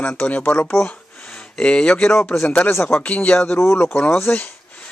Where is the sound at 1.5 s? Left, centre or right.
Centre.